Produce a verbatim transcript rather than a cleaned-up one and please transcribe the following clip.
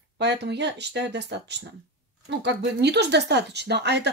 Поэтому я считаю достаточно. Ну, как бы не то, что достаточно, а это.